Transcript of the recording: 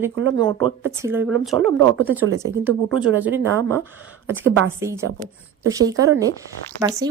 করলো। আমি অটো একটা ছিল, আমি বললাম চলো আমরা অটোতে চলে যাই, কিন্তু বুটু জোরাজোরি, না মা আজকে বাসেই যাব। তো সেই কারণে বাসেই।